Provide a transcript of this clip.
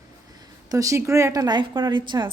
তো শীঘ্রই একটা লাইভ করার ইচ্ছা আছে।